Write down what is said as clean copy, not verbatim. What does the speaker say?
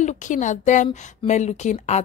Looking at them, men looking at.